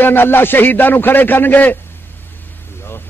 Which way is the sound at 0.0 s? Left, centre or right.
Left.